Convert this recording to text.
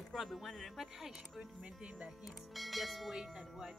Probably wondering, but how is she going to maintain the heat? Just wait and watch.